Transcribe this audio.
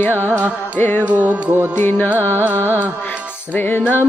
Evo godina, sve nam.